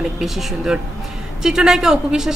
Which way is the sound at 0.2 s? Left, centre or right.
Centre.